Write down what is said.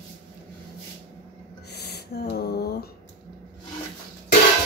So,